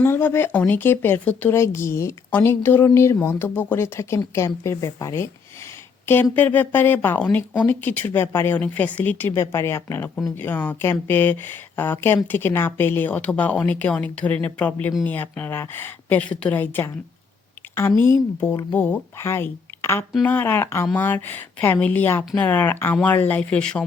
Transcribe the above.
ভাবে অনেকে প্রেফেত্তুরায় গিয়ে অনেক ধরনের মন্তব্য করে থাকেন ক্যাম্পের ব্যাপারে বা অনেক অনেক কিছুর ব্যাপারে, অনেক ফ্যাসিলিটির ব্যাপারে। আপনারা কোনো ক্যাম্প থেকে না পেলে অথবা অনেকে অনেক ধরনের প্রবলেম নিয়ে আপনারা প্রেফেত্তুরায় যান। আমি বলবো ভাই, আপনার আর আমার ফ্যামিলি, আপনার আর আমার লাইফের।